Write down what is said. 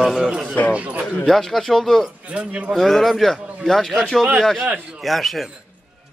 Sağ ol. Yaş kaç oldu? Ömer amca. Yaş kaç oldu yaş? Yaşım.